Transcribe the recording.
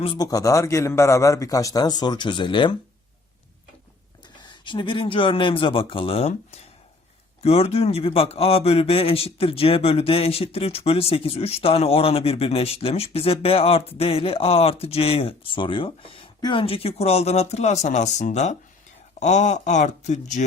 Bu kadar. Gelin beraber birkaç tane soru çözelim. Şimdi birinci örneğimize bakalım. Gördüğün gibi bak A bölü B eşittir C bölü D eşittir 3 bölü 8. 3 tane oranı birbirine eşitlemiş. Bize B artı D ile A artı C'yi soruyor. Bir önceki kuraldan hatırlarsan aslında A artı C.